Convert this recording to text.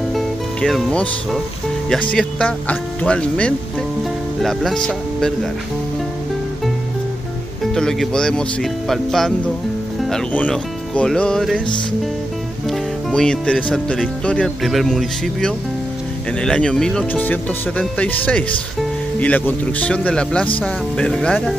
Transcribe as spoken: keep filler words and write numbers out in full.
Qué hermoso. Y así está actualmente la Plaza Vergara. Esto es lo que podemos ir palpando, algunos colores. Muy interesante la historia, el primer municipio en el año mil ochocientos setenta y seis y la construcción de la Plaza Vergara.